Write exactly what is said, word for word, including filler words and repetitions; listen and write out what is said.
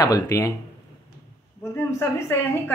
क्या बोलती हैं? बोलते हैं हम सभी से यही।